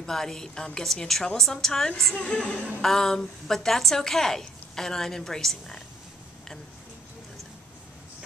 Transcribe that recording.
Everybody gets me in trouble sometimes, but that's okay, and I'm embracing that. And that's it.